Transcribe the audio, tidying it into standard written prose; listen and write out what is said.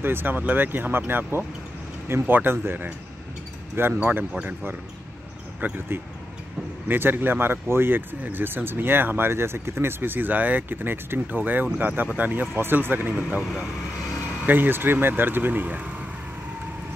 तो इसका मतलब है कि हम अपने आप को इम्पोर्टेंस दे रहे हैं। We are not important for प्रकृति। नेचर के लिए हमारा कोई एग्जिस्टेंस नहीं है। हमारे जैसे कितने स्पीसीज आए, कितने एक्सटिंक्ट हो गए, उनका अता पता नहीं है, फॉसिल्स तक नहीं मिलता उनका, कहीं हिस्ट्री में दर्ज भी नहीं है।